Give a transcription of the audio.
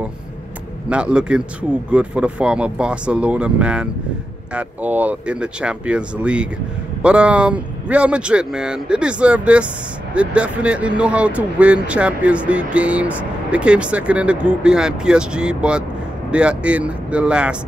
Not looking too good for the former Barcelona man at all in the Champions League. But Real Madrid, man, they deserve this. They definitely know how to win Champions League games. They came second in the group behind PSG, but they are in the last